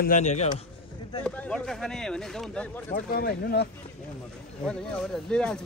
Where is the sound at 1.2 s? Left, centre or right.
Centre.